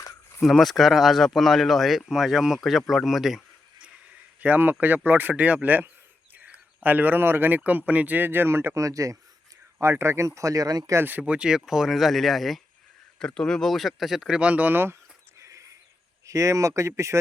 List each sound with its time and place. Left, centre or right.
0.4 s speech: centre
4.4 s speech: right
6.3 s a sound: right
6.8 s speech: right
7.6 s speech: right
8.7 s speech: right
9.8 s speech: right
11.2 s speech: centre
13.1 s speech: centre
14.4 s speech: right
15.4 s a sound: right
16.2 s speech: right